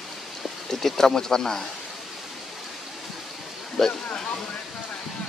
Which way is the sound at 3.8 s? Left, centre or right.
Centre.